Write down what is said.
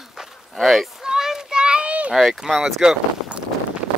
All right. Sunday. All right, come on, let's go.